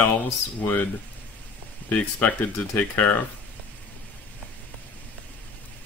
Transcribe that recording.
Would be expected to take care of.